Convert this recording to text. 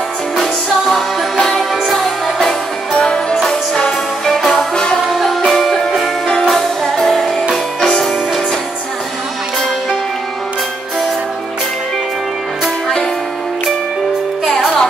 ที่ไม่ชอบก็กลายเป็นใช่กลายเป็นคำตอบของใจฉันบอกว่าฟังก็เพียงคนเพียงไม่รักเลยฉันนั้นเธอใจ แก่แล้วเหรอ?